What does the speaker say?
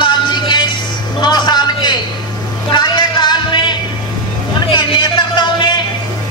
लाल जी के 9 साल के कार्यकाल में, उनके नेतृत्व में।